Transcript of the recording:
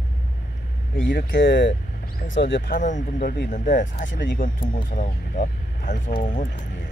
이렇게 해서 이제 파는 분들도 있는데 사실은 이건 둥근 소나무입니다. 반송은 아니에요.